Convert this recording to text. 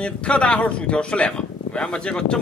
你特大号薯条出来嘛，我还没见过这么。